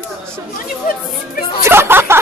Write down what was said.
Ну не.